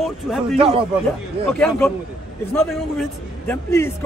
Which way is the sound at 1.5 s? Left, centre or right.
Centre.